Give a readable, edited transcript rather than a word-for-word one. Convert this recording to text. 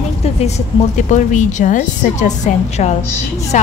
To visit multiple regions such as Central,